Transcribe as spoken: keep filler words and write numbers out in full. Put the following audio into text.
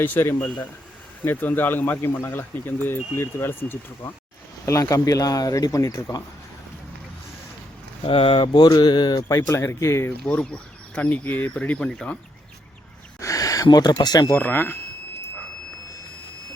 ஐஸ்வர்யம் பல்டர் நேற்று வந்து ஆளுங்க மார்க்கிங் பண்ணாங்களா, இன்றைக்கி வந்து குழி எடுத்து வேலை செஞ்சிட்ருக்கோம். எல்லாம் கம்பியெல்லாம் ரெடி பண்ணிகிட்ருக்கோம். போரு பைப்பெல்லாம் இறக்கி போரு தண்ணிக்கு இப்போ ரெடி பண்ணிட்டோம். மோட்டரை ஃபஸ்ட் டைம் போடுறேன்.